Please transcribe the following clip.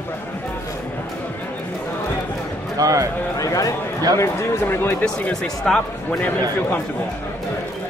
All right. You got it? What I'm gonna do is I'm gonna go like this, and you're gonna say stop whenever you feel comfortable.